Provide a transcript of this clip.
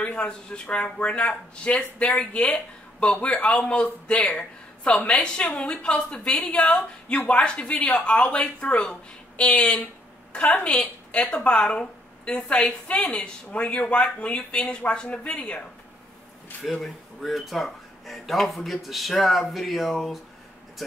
300 subscribers. We're not just there yet, but we're almost there. So make sure when we post a video, you watch the video all the way through and comment at the bottom and say finish when you finish watching the video. You feel me? Real talk. And don't forget to share our videos.